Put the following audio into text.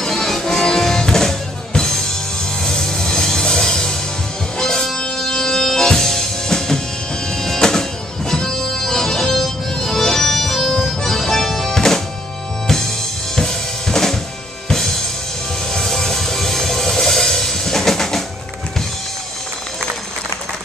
(no speech)